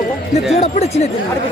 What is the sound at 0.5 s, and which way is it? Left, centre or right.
Speech, left.